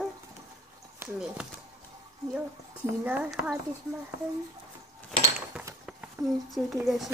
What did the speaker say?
Nee. Hier, Tina schreibe ich mal hin. Hier seht ihr das.